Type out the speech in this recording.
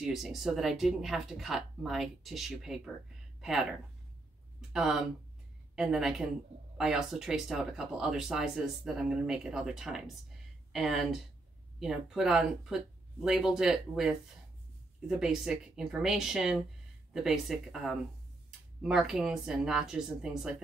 Using so that I didn't have to cut my tissue paper pattern. And then I also traced out a couple other sizes that I'm going to make at other times, and, you know, labeled it with the basic information, the basic markings and notches and things like